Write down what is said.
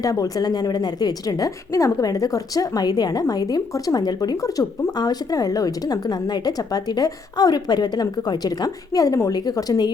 ആ ബോൾസ് എല്ലാം ഞാനിവിടെ നിരത്തി വെച്ചിട്ടുണ്ട്. ഇനി നമുക്ക് വേണ്ടത് കുറച്ച് മൈദയാണ്. മൈദയും കുറച്ച് മഞ്ഞൾപ്പൊടിയും കുറച്ച് ഉപ്പും ആവശ്യത്തിന് വെള്ളം ഒഴിച്ചിട്ട് നമുക്ക് നന്നായിട്ട് ചപ്പാത്തിയുടെ ആ ഒരു പരുവത്തിൽ നമുക്ക് കുഴച്ചെടുക്കാം. ഇനി അതിന്റെ മുകളിലേക്ക് കുറച്ച് നെയ്യ്.